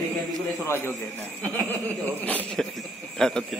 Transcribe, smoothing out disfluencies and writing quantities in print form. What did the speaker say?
Bi' ghulâ soro ajoget, nah. Joget.